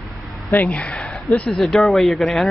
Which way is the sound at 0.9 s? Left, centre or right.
Centre.